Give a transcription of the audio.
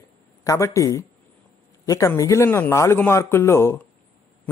కాబట్టి ఇక మిగిలిన 4 మార్కుల్లో.